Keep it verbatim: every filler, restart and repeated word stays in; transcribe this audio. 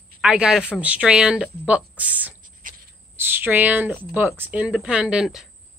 I got it from Strand Books. Strand Books, independent.